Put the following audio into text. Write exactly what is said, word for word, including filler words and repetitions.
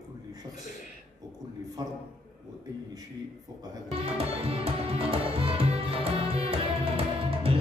كل شخص وكل فرد وأي شيء فوق هذا.